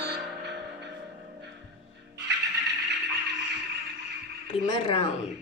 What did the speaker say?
Primer round.